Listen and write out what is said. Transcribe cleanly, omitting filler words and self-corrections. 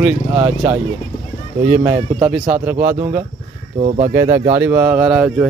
चाहिए। तो ये मैं कुत्ता भी साथ रखवा दूंगा। तो बाकायदा गाड़ी वगैरह जो।